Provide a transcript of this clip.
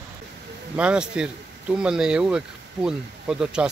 Manastir Tumane je uvek pun hodočasnika.